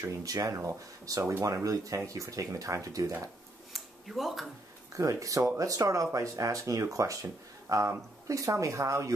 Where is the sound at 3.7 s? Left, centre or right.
Centre.